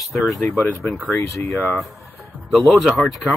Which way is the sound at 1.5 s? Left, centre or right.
Centre.